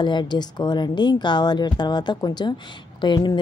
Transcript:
Add చేసుకోవాలండి. ఇంకా ఆవాలు తర్వాత కొంచెం ఒక ఎండు.